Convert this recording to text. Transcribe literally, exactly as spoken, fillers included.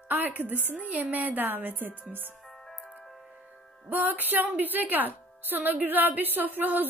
Arkadaşını yemeğe davet etmiş. Bu akşam bize gel. Sana güzel bir sofra hazırlayacağım.